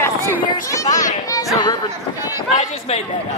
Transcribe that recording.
2 years combined. So Reverend, I just made that up.